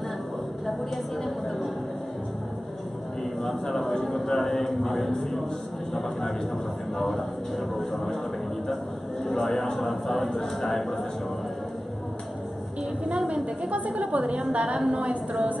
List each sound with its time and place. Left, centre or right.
0.7 s a sound: centre
3.4 s a man's voice: centre
7.0 s speech: centre
9.2 s speech: centre
13.3 s a woman's voice: right